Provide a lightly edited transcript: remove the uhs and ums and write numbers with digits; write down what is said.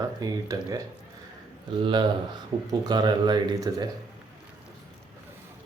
ನೀಟಾಗಿ ಎಲ್ಲ ಉಪ್ಪು ಖಾರ ಎಲ್ಲ ಹಿಡೀತದೆ.